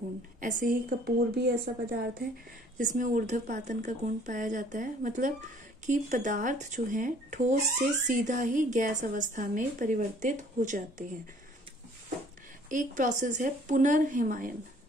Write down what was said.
गुण। ऐसे ही कपूर भी ऐसा पदार्थ है जिसमें ऊर्ध्वपातन का गुण पाया जाता है, मतलब कि पदार्थ जो है ठोस से सीधा ही गैस अवस्था में परिवर्तित हो जाते हैं। एक प्रोसेस है पुनर्हिमायन।